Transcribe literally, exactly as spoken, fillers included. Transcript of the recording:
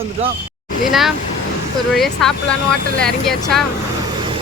வந்துட்டோம். தீனா, ஒரு வழியாக சாப்பிட்லான்னு ஹோட்டலில் இறங்கியாச்சா?